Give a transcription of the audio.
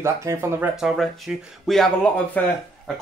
That came from the Reptile Rescue. We have a lot of